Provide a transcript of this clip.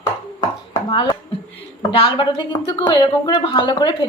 ভালো ডাল বাটাটা কিন্তু খুব এরকম করে ভালো করে।